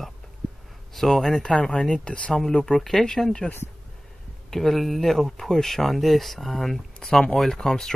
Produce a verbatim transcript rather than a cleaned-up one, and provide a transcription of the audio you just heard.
Up. So anytime I need some lubrication, just give a little push on this and some oil comes through.